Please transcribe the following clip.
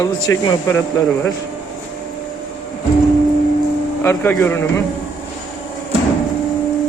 Yaldız çekme aparatları var. Arka görünümü.